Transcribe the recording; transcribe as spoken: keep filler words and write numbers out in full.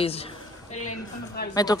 Με το